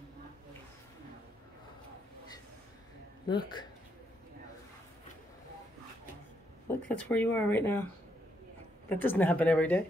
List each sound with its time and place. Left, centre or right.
3.3 s speech: centre
6.9 s speech: centre
8.9 s speech: centre